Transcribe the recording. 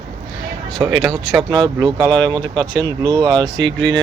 So এটা হচ্ছে আপনার ব্লু কালারের মধ্যে পাচ্ছেন, ব্লু আর সি গ্রিনের।